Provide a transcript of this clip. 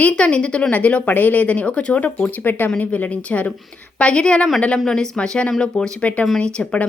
దీంతో నిందితులు నదిలో పడేయలేదని, ఒక చోట పూడ్చిపెట్టామని వెల్లడించారు. పగిడ్యాల మండలంలోని శ్మశానంలో పూడ్చిపెట్టామని చెప్పడం.